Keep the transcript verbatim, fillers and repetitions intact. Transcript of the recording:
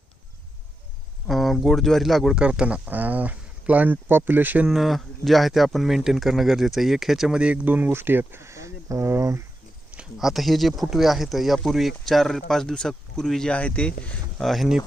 अ, गोड ज्वारी लागवड करताना प्लांट पॉप्युलेशन जे आहे ते आपण मेंटेन करणं गरजेचं आहे. एक ह्याच्यामध्ये एक दोन गोष्टी आहेत. अ, आता हे जे फुटवे आहेत, यापूर्वी एक चार पाच दिवसापूर्वी जे आहे ते अ, ह्यांनी.